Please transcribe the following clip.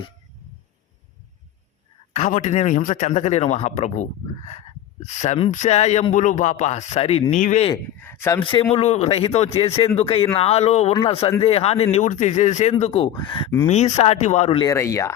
కాబట్టి నేను హింస చెందగలేను మహాప్రభు. సంశయంబులు బాప సరి నీవే సంశయములు రహితం చేసేందుకై నాలో ఉన్న సందేహాన్ని నివృత్తి చేసేందుకు మీ సాటి వారు లేరయ్యా.